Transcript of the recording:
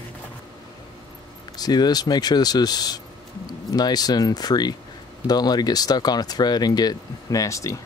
See this? Make sure this is nice and free. Don't let it get stuck on a thread and get nasty.